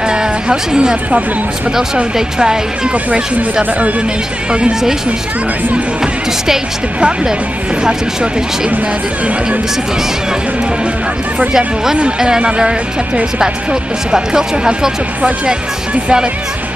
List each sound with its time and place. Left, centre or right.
0.1 s music: centre
2.1 s speech: centre
4.5 s speech: right
11.3 s speech: centre